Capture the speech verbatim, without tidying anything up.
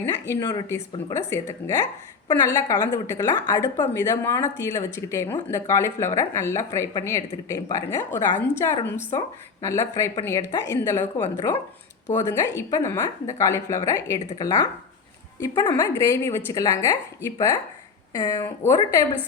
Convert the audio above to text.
இன்னொரு டீஸ்பூன் கூட சேர்த்துக்குங்க. இப்போ நல்லா கலந்து விட்டுக்கலாம். அடுப்பை மிதமான தீயில வச்சுக்கிட்டேவும் இந்த காலிஃப்ளவரை நல்லா ஃப்ரை பண்ணி எடுத்துக்கிட்டேன் பாருங்கள். ஒரு அஞ்சாறு நிமிஷம் நல்லா ஃப்ரை பண்ணி எடுத்தால் இந்த அளவுக்கு வந்துடும், போதுங்க. இப்போ நம்ம இந்த காலிஃப்ளவரை எடுத்துக்கலாம். இப்போ நம்ம கிரேவி வச்சுக்கலாங்க. இப்போ ஒரு டேபிள்.